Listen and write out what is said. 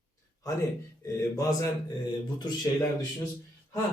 Hani bazen bu tür şeyler düşünüyoruz. Ha.